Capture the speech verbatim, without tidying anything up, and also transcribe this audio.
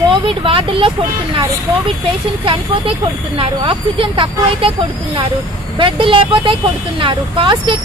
Covid వార్డుల్లో కొడుతున్నారు, Covid patient చనిపోతే కొడుతున్నారు, ఆక్సిజన్ తక్కువైతే కొడుతున్నారు, బెడ్ లేకపోతే కొడుతున్నారు, కాస్ట్.